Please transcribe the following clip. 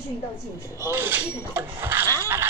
是一道禁制，我劈开它就是。